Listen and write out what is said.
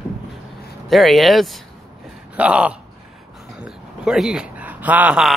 There he is. Oh, where are you? Ha ha.